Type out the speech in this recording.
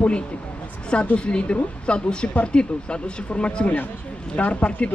Politic. S-a dus liderul, s-a dus și partidul, s-a dus și formațiunea. Dar partidul